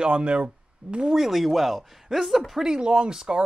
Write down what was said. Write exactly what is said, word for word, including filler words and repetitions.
On there really well. This is a pretty long scar.